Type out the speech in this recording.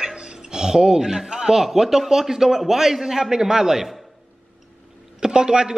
Holy fuck, what the fuck is going on? Why is this happening in my life? The fuck do I do?